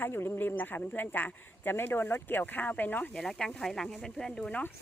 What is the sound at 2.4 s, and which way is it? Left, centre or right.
Speech, left.